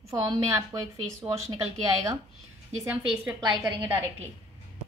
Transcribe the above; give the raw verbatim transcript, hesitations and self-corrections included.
Form में आपको एक फेस वॉश निकल के आएगा, जिसे हम फेस पे अप्लाई करेंगे डायरेक्टली।